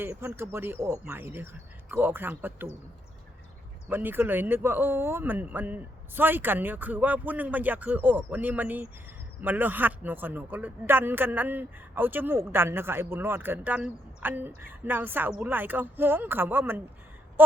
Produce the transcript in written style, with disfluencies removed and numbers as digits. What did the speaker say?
เพิ่นก็บ่ได้ออกมาอีกเลยค่ะ ก็ออกทางประตู วันนี้ก็เลยนึกว่า โอ้ มันซอยกันเนี่ย คือว่าผู้หนึ่งมันอยากคือออก วันนี้มันเลยหัดเนาะค่ะเนาะ ก็เลยดันกันนั้น เอาจมูกดันนะคะ ไอ้บุญรอดก็ดัน อันนางสาวบุญหลายก็ฮ้องค่ะว่ามัน